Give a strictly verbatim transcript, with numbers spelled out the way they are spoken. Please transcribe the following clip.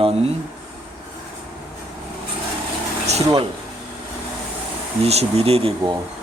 칠월 이십일일이고.